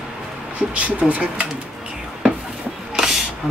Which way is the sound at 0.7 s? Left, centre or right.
Right.